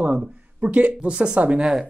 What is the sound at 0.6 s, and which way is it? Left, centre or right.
Speech, right.